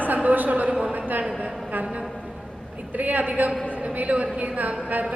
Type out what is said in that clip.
സന്തോഷമുള്ളൊരു മൊമെന്റാണിത്. കാരണം ഇത്രയധികം സിനിമയിൽ വർക്ക് ചെയ്യുന്ന ആൾക്കാരുടെ.